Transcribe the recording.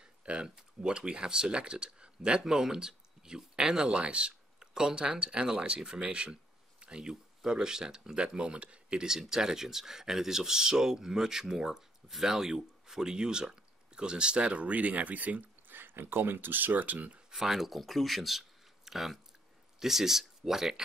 what we have selected. That moment you analyze content, analyze information, and you publish that. At that moment it is intelligence, and it is of so much more value for the user, because instead of reading everything and coming to certain final conclusions, this is what I